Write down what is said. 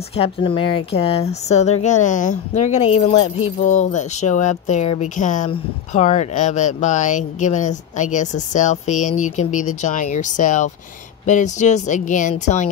Captain America. So they're gonna even let people that show up there become part of it by giving us, I guess, a selfie, and you can be the giant yourself. But it's just, again, telling